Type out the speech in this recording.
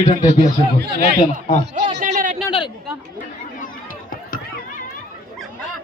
అంటే బిఎస్ఎఫ్. ఓకేనా?